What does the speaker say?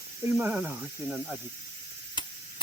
얼마나 나올지는 아직.